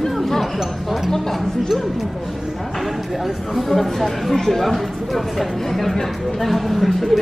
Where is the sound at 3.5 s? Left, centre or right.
Centre.